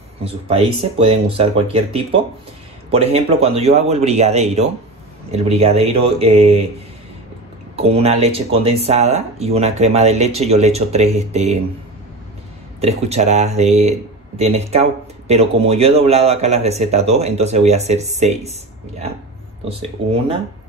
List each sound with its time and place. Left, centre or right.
0.2 s speech: centre
7.7 s speech: centre
12.8 s speech: right